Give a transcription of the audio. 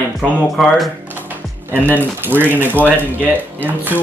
Promo card. And then we're gonna go ahead and get into